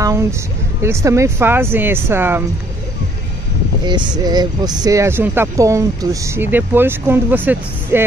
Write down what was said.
Lounge, eles também fazem você juntar pontos e depois quando você